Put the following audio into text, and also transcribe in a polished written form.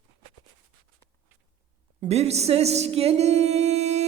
Bir ses gelir.